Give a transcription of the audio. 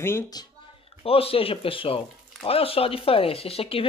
20. Ou seja, pessoal, olha só a diferença. Esse aqui